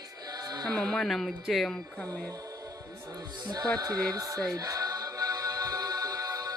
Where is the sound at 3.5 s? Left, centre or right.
Right.